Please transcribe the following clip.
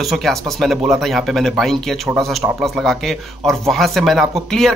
के आसपास मैंने बोला था, यहाँ पे मैंने बाइंग किया छोटा सा स्टॉप लॉस लगा के, और वहां से मैंने आपको क्लियर।